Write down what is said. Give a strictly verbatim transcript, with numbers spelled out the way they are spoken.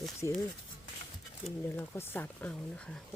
เอฟ ซี เอ้ย นี่เดี๋ยวเราก็สับเอานะคะ